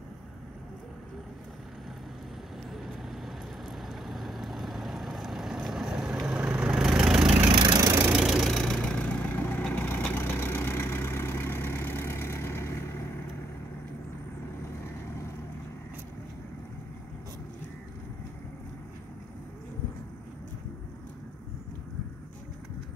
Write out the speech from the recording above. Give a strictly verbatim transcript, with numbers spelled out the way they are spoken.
(no speech)